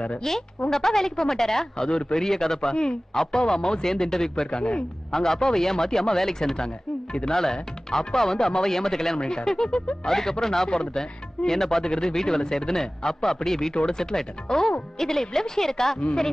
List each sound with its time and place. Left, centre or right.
0.3 s a woman's voice: centre
1.9 s a man's voice: left
2.1 s speech: centre
4.5 s a man's voice: left
5.1 s speech: centre
6.5 s speech: left
9.2 s speech: left
10.0 s a woman's voice: centre